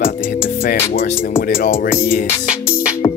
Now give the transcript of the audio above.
About to hit the fan worse than what it already is.